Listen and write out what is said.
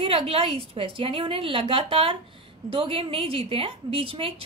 फिर अगला east west, यानी उन्हें लगातार 2 गेम नहीं जीते हैं, बीच में एक।